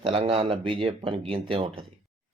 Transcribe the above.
తెలంగాణలో బీజేపీ పని గింతే ఉంటుంది.